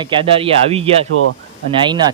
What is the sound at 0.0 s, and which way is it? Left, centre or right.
Speech, centre.